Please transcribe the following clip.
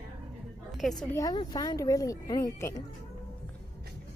Okay, so we haven't found really anything.